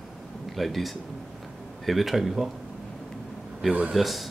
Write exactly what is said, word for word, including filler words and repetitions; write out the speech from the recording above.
Like this. Have you tried before? They will just.